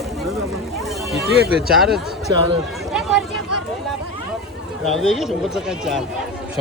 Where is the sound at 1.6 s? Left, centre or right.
Centre.